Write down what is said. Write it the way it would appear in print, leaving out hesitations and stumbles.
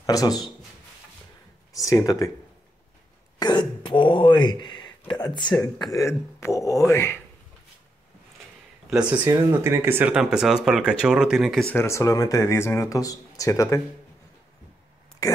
Arsos, siéntate. Good boy. That's a good boy. Las sesiones no tienen que ser tan pesadas para el cachorro, tienen que ser solamente de 10 minutos. Siéntate.